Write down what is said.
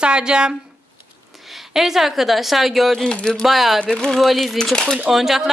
Göstereceğim. Evet arkadaşlar, gördüğünüz gibi bayağı bir bu valizin içi full oyuncaklar.